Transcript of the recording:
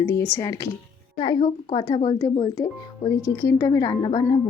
দিয়েছে আর কি। যাই হোক, কথা বলতে বলতে ওদিকে কিন্তু আমি রান্নাবান্না।